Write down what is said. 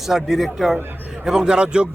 Director এবং যারা যোগ্য।